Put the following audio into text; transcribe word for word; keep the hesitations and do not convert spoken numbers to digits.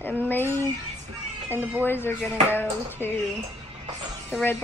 And me and the boys are gonna go to the Red